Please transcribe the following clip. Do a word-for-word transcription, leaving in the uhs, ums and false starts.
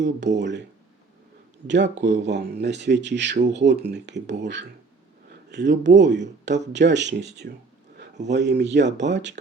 Болі. Дякую вам, найсвятіші угодники Божі, з любов'ю та вдячністю во ім'я Батька.